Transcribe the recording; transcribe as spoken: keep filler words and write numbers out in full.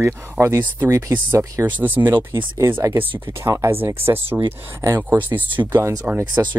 Are these three pieces up here. So this middle piece is, I guess you could count as an accessory, and of course these two guns are an accessory.